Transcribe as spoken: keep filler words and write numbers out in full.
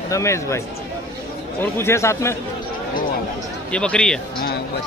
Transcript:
रमेश भाई। और कुछ है साथ में? ये बकरी है। हाँ।